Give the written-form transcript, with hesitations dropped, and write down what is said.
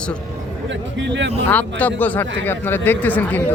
আফতাবগঞ্জ হাট থেকে আপনারা দেখতেছেন কিন্তু।